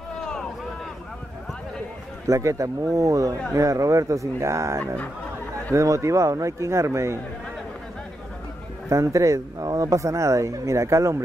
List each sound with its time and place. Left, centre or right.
0.2 s a sound: centre
2.2 s speech: right
8.8 s speech: right